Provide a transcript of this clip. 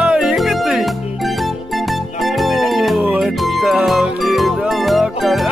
Aí, Catinho. Puta vida, louca.